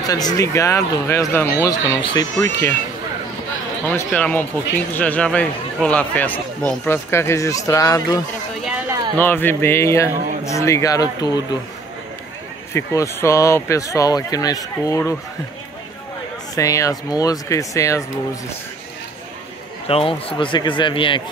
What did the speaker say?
Tá desligado o resto da música, não sei porquê. Vamos esperar mais um pouquinho que já já vai rolar a festa. Bom, para ficar registrado, 9:30, desligaram tudo. Ficou só o pessoal aqui no escuro, sem as músicas e sem as luzes. Então, se você quiser vir aqui,